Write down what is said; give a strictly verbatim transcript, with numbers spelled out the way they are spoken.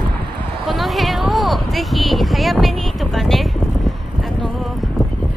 この辺をぜひ早めにとかね、あの。